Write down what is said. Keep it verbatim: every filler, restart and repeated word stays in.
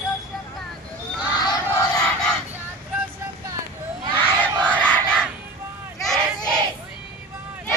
ఆక్రోశం కాదు.